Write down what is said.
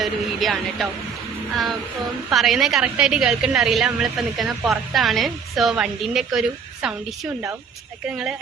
ഒരു വീഡിയോ ആണ് കേട്ടോ. അപ്പം പറയുന്നത് കറക്റ്റായിട്ട് കേൾക്കണ്ട അറിയില്ല. നമ്മളിപ്പോൾ നിൽക്കുന്ന പുറത്താണ്. സോ വണ്ടീന്റെ ഒക്കെ ഒരു സൗണ്ട് ഇഷ്യൂ ഉണ്ടാവും, അതൊക്കെ നിങ്ങൾ.